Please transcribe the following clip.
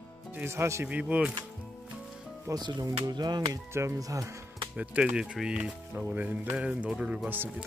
42분 버스 정류장 2.3 멧돼지 주의라고 되는데 노루를 봤습니다.